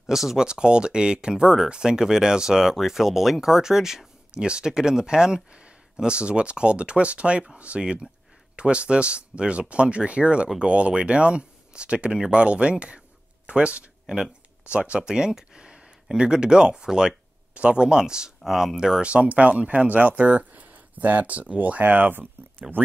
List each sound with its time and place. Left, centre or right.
0.0 s speech: centre
0.5 s speech: centre
18.9 s speech: right